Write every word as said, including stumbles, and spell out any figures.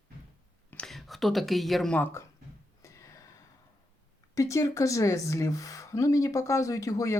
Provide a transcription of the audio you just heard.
Хто такий Єрмак? П'ятірка жезлів. Ну, мені показують його як.